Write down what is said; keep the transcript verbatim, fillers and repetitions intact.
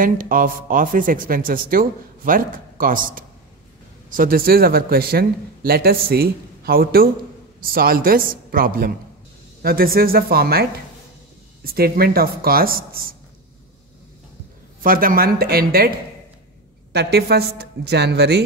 Of office expenses to work cost. So this is our question. Let us see how to solve this problem. Now this is the format, statement of costs for the month ended thirty-first January.